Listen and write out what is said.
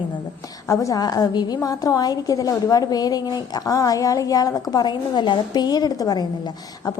അപ്പോൾ വിവി മാത്രമായിരിക്കത്തില്ല, ഒരുപാട് പേര് ഇങ്ങനെ അയാൾ ഇയാളെന്നൊക്കെ പറയുന്നതല്ല, അത് പേരെടുത്ത് പറയുന്നില്ല. അപ്പോൾ.